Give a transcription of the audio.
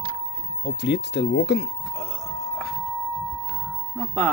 Hopefully it's still working. Not bad.